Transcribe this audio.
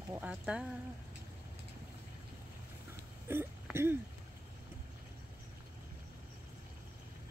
Ko ata.